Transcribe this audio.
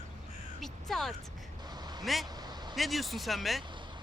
Bitti artık. Ne? Ne diyorsun sen be?